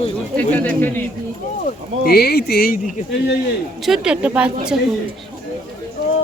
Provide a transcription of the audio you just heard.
এই তো এই দিকে। ছোট্ট একটা বাচ্চা কুমির।